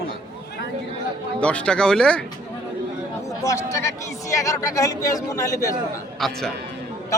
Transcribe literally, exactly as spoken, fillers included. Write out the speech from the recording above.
দশ টাকা হলে? দশ টাকা কিনছি, এগারো টাকা হলে বেচবো, না হলে বেচবো না। আচ্ছা।